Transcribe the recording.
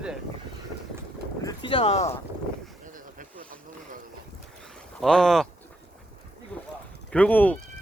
튀잖아. 아, 결국.